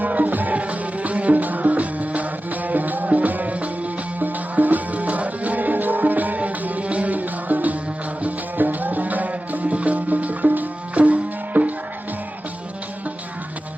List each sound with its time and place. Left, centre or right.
0.0 s music: right